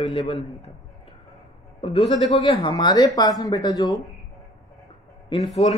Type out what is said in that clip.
Available नहीं था। अब दूसरा देखोगे हमारे पास में बेटा जो इंफॉर्मेशन।